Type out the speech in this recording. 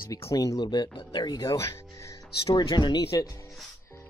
To be cleaned a little bit, but there you go. Storage underneath it.